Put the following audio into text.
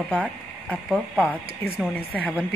Upper part is known as the heaven.